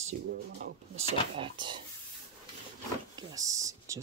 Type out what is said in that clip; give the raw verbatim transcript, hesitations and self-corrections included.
See where I want to open this up at. I guess just.